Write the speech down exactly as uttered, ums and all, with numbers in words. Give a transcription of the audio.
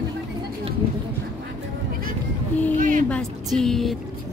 Ini masjid.